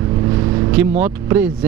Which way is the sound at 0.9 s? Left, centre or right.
Centre.